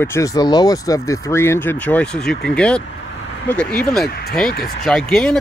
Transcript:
Which is the lowest of the three engine choices you can get. Look at, even the tank is gigantic.